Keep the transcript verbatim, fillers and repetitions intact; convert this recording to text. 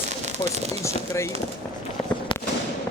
Хоч інших країн.